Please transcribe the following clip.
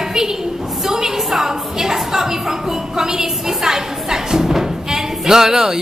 Creating so many songs, it has stopped me from committing suicide and such. And No.